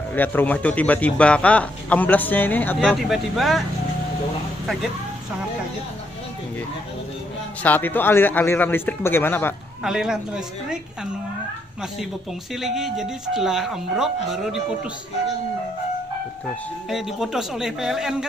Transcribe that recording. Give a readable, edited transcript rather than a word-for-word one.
Lihat rumah itu tiba-tiba kah amblasnya ini atau? Ya, tiba-tiba kaget, sangat kaget. Nggih. Saat itu aliran listrik bagaimana, Pak? Aliran listrik anu masih berfungsi lagi, jadi setelah ambruk baru diputus. Putus. Diputus oleh PLN kan.